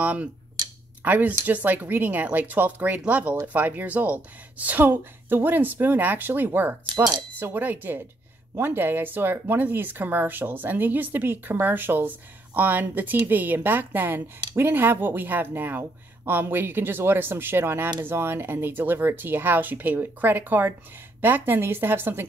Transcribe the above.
I was just like reading at like 12th grade level at 5 years old. So the wooden spoon actually worked. But so what I did, one day I saw one of these commercials, and there used to be commercials on the TV. And back then we didn't have what we have now, where you can just order some shit on Amazon and they deliver it to your house. You pay with credit card. Back then they used to have something